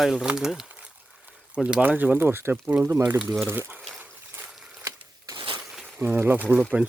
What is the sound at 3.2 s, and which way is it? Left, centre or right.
Speech, centre.